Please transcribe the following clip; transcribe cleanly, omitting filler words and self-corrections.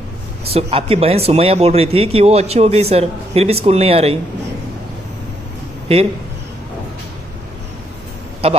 आपकी बहन सुमैया बोल रही थी कि वो अच्छी हो गई सर, फिर भी स्कूल नहीं आ रही। फिर? अब।